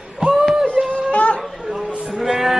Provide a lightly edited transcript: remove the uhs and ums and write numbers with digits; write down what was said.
Oh ja! Sure.